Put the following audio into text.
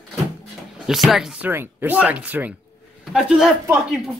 Your second string. Your second string. After that fucking.